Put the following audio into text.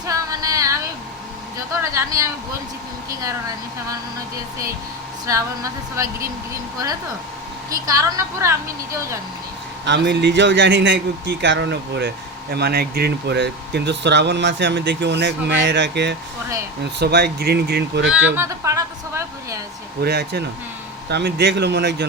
মানে আমি যতটা জানি আমি বলছি, তুমি কি কারণে আনিস? আমার মনে হয় যে সেই শ্রাবণ মাসে সবাই গ্রিন গ্রিন পরে, তো কি কারণে পরে আমি নিজেও জানি না। আমি নিজেও জানি না কী কারণে পরে, মানে গ্রিন পরে, কিন্তু শ্রাবণ মাসে আমি দেখি অনেক মেয়েরাকে পরে, সবাই গ্রিন গ্রিন পরে, কেউ আমাদের পাড়াতে সবাই পরে আছে। পরে আছে না? তো আমি দেখলাম অনেকজন।